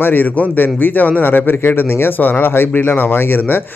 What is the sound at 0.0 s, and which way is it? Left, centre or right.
A man's voice, left.